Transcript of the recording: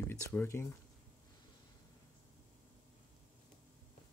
It's working.